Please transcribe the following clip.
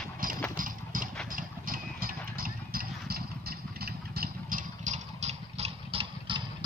(no speech)